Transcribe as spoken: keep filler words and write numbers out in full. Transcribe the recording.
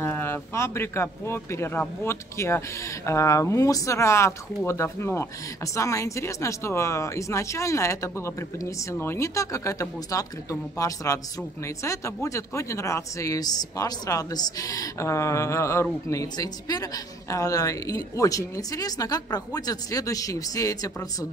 Фабрика по переработке э, мусора, отходов. Но самое интересное, что изначально это было преподнесено не так, как это будет atkritumu pārstrādes rūpnīca, это будет коģenerācijas pārstrādes э, rūpnīca. И теперь э, очень интересно, как проходят следующие все эти процедуры.